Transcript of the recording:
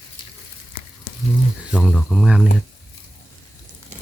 สองดอกงามๆเลยครับ